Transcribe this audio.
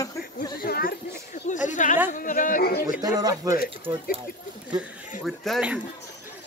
وشوشو عارف. والتاني راح فين؟ خد تعالى. والتاني.